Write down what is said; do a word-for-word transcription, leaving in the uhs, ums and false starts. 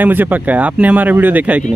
मुझे पक्का है। आपने हमारा वीडियो देखा है कि नहीं?